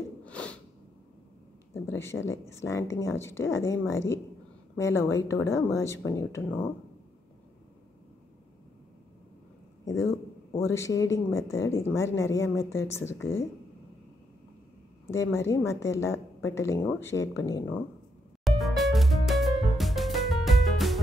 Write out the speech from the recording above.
இந்த ப்ரெஷ்ஷில் ஸ்லாண்டிங்காக வச்சுட்டு அதே மாதிரி மேலே ஒயிட்டோட மர்ஜ் பண்ணி விட்டுடணும். இது ஒரு ஷேடிங் மெத்தட். இது மாதிரி நிறையா மெத்தட்ஸ் இருக்குது. இதே மாதிரி மற்ற எல்லா பெட்டலையும் ஷேட் பண்ணிடணும்.